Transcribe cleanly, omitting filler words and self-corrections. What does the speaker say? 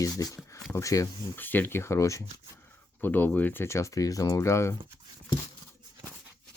Їздить. Взагалі, стельки хороші. Подобаються, часто їх замовляю.